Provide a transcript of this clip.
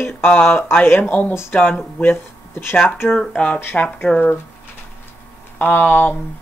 I am almost done with the chapter.